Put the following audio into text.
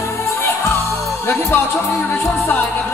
อย่างที่บอกช่วงนี้อยู่ในช่วงสายนะ